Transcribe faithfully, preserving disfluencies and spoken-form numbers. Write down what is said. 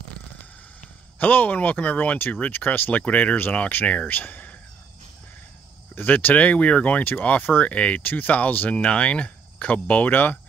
Hello and welcome everyone to Ridgecrest Liquidators and Auctioneers. The, today we are going to offer a two thousand nine Kubota.